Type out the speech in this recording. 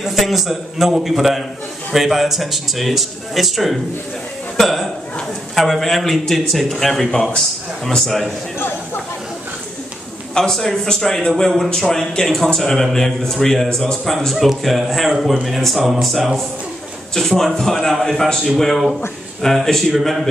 Things that normal people don't really pay attention to. It's true. But, however, Emily did tick every box, I must say. I was so frustrated that Will wouldn't try and get in contact with Emily over the 3 years. I was planning to book a hair appointment in the salon myself to try and find out if actually Will, if she remembered.